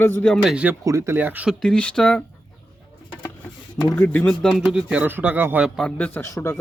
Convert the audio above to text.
যদি আমরা হিসাব করি তাহলে 130টা মুরগির ডিমের দাম যদি 1300 টাকা হয়, পার ডে 400 টাকা।